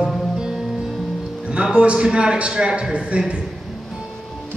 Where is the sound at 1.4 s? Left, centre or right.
Right.